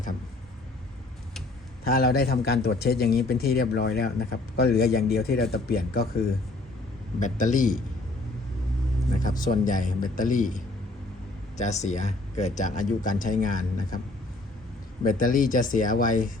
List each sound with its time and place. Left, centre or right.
1.8 s speech: left
7.2 s speech: left
9.2 s speech: left
15.0 s speech: left